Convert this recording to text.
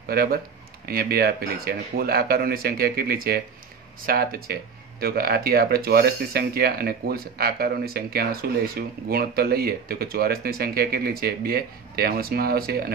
બરાબર? અહીંયા 2 આપેલી છે અને કુલ આકારોની સંખ્યા કેટલી છે? 7 છે. તો કે આથી આપણે ચોરસની સંખ્યા અને કુલ આકારોની સંખ્યાનો શું લઈશું? ગુણોત્તર લઈએ. તો કે ચોરસની સંખ્યા કેટલી છે? 2, તે અંશમાં આવશે અને